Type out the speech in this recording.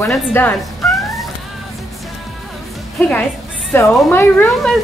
When it's done. Hey guys, so my room is